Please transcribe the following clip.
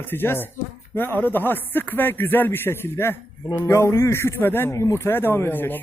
Yönelteceğiz. Evet. Ve arı daha sık ve güzel bir şekilde Bununla yavruyu üşütmeden yumurtaya devam edecek.